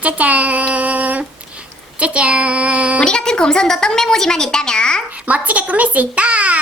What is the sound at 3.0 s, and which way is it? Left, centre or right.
A woman's voice, centre.